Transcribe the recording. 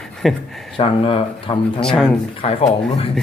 ช่างก็ทำทั้งงานขายของด้วย